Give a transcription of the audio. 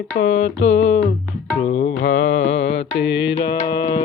কত প্রভাতের।